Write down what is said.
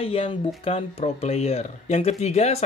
yang bukan pro player. Yang ketiga,